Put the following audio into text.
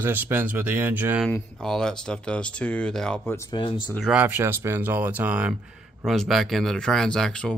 This spins with the engine, all that stuff does too. The output spins, so the drive shaft spins all the time, runs back into the transaxle.